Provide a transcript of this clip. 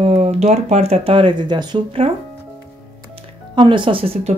doar partea tare de deasupra. Am lăsat să se